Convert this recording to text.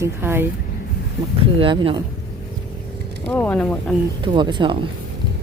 ไข่ มะเขือพี่น้อง โอ้อันนั้นอันถั่วกระสอง